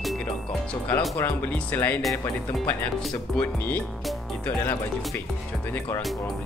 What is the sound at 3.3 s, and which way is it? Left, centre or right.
Speech, left.